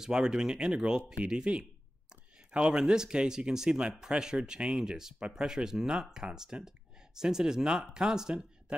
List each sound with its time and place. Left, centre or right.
0.0 s speech: centre